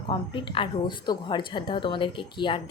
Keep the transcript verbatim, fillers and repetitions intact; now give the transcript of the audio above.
Complete. আর রোজ তো ঘর ঝাড় দেওয়া তোমাদেরকে কী আর।